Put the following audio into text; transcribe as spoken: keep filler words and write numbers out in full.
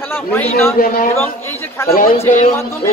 খেলা হয়ই না এবং এই যে খেলা হচ্ছে এর মাধ্যমে।